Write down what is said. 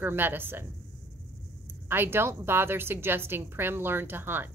Medicine. I don't bother suggesting Prim learn to hunt.